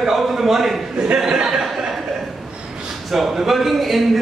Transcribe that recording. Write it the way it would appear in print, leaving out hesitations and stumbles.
Couch in the morning. So, working in